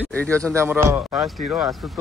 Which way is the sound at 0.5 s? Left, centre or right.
Centre.